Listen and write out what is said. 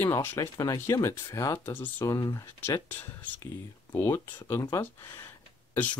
Ihm auch schlecht, wenn er hier mitfährt. Das ist so ein Jetski-Boot, irgendwas. Es